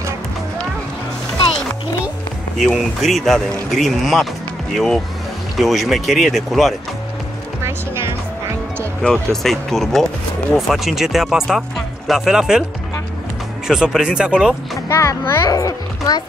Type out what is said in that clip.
E gri? E un gri, da, e un gri mat. E o șmecherie de culoare. Mașina asta în GTA. Ia uite, ăsta e turbo. O faci în GTA pe asta? Da. La fel, la fel? Da. Și o să o prezinți acolo? Da, mă.